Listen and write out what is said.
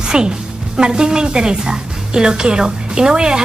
Sí, Martín me interesa y lo quiero. Y no voy a dejar.